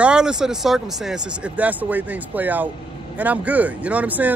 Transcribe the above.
Regardless of the circumstances, if that's the way things play out, and I'm good. You know what I'm saying?